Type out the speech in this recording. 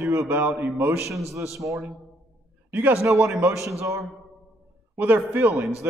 You about emotions this morning. Do you guys know what emotions are? Well, they're feelings.